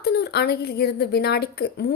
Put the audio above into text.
சாத்தனூர் அணையில் இருந்து வினாடிக்கு